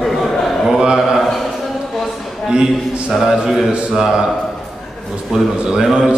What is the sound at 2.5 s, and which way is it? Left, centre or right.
Speech, right.